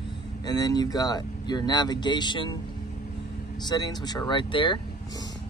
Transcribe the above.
And then you've got your navigation settings, which are right there.